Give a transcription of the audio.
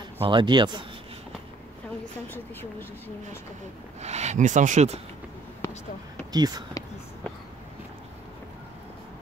Молодец. Там, где самшит еще выше немножко был. Не самшит. А что? Тис. Тис.